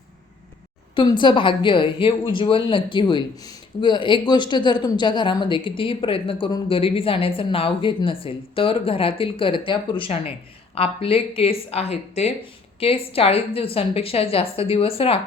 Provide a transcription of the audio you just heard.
तुमचं भाग्य हे उज्ज्वल नक्की होईल. एक गोष्ट, जर तुमच्या घरामध्ये कितीही प्रयत्न करून गरिबी जाण्याचं नाव घेत नसेल तर घरातील कर्त्या पुरुषाने आपले केस आहेत ते केस 40 दिवसांपेक्षा जास्त दिवस राखू.